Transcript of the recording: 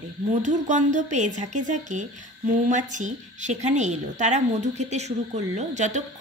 মধুর গন্ধ পেয়ে ঝাঁকে ঝাঁকে মৌমাছি সেখানে এলো। তারা মধু খেতে শুরু করলো। যতক্ষণ